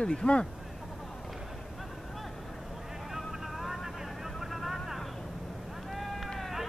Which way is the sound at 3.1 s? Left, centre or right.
Centre.